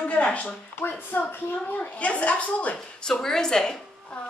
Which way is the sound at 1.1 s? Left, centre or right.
Left.